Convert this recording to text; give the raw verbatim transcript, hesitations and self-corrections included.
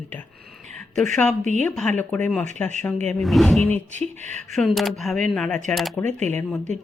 তো সব দিয়ে ভালো করে মশলার সঙ্গে আমি মিশিয়ে নিচ্ছি, সুন্দরভাবে নাড়াচাড়া করে তেলের মধ্যে।